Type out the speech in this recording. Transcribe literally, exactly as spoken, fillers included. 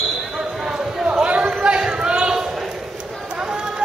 Forward pressure, Rose.